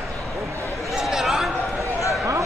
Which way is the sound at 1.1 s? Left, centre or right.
Centre.